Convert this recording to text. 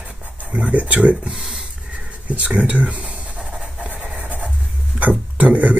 When I get to it, it's going to... I've done it over.